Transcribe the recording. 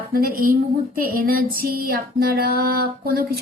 আপনাদের এই মুহূর্তে এনার্জি, আপনারা কোনো কিছু।